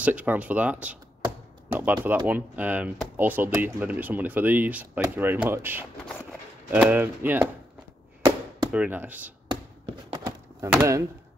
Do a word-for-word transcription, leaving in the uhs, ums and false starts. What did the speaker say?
Six pounds for that. Not bad for that one. Um, also, Lee lending me some money for these. Thank you very much. Um, yeah, very nice. And then